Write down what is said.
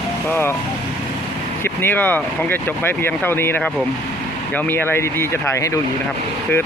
ก็ คลิปนี้ก็คงจะจบไปเพียงเท่านี้นะครับผมเดี๋ยวมีอะไรดีๆจะถ่ายให้ดูอีกนะครับคือ